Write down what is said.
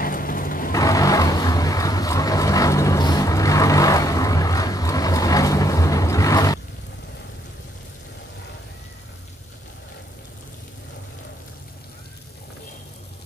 (no speech)